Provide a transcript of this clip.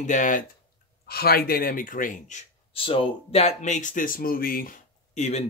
That high dynamic range. So that makes this movie even